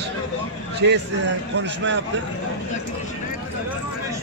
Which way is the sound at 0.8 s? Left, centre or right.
Right.